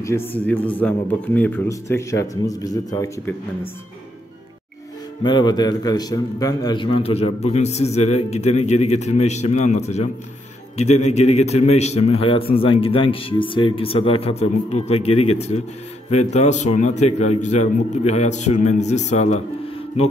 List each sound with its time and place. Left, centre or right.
0.0 s a man's voice: centre
5.2 s a man's voice: centre
11.1 s a man's voice: left